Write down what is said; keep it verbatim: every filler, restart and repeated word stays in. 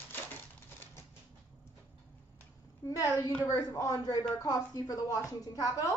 Meta Universe of Andre Burakovsky for the Washington Capitals.